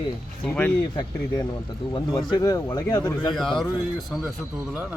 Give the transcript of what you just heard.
ಸಿಡಿ factory ಇದೆ ಅನ್ನುವಂಥದ್ದು ಒಂದು ವರ್ಷದ ಒಳಗೆ ಅದು ರಿಸಲ್ಟ್. ಯಾರು ಈಗ ಸಂದ ಹೆಸರು ತಗೋದಿಲ್ಲ.